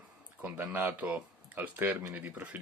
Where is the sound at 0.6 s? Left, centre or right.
Right.